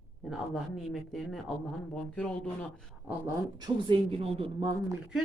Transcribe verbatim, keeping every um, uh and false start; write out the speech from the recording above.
Yani Allah'ın nimetlerini, Allah'ın bonkör olduğunu, Allah'ın çok zengin olduğunu, mal mülkün.